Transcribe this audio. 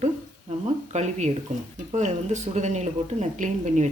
நம்ம கழுவி எடுக்கணும். இப்போ இதை வந்து சுடுதண்ணியில் போட்டு நான் க்ளீன் பண்ணி.